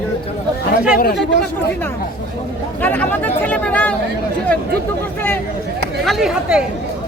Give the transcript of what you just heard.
ভাষায় বুঝাইতে পারতেছি না, কারণ আমাদের ছেলেমেয়েরা যুদ্ধ করছে খালি হাতে।